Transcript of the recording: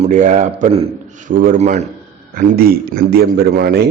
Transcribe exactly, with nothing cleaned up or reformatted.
நம்முடைய அப்பன் சிவபெருமான் நந்தி நந்தியம்பெருமானை.